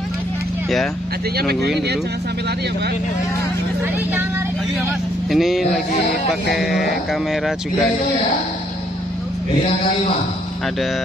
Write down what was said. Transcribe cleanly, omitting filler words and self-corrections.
Ya, nungguin dulu. Jangan sampai lari ya, Mbak. Ini lagi pakai kamera juga nih. Ada.